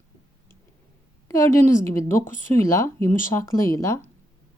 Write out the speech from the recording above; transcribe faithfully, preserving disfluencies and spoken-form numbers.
Gördüğünüz gibi dokusuyla, yumuşaklığıyla.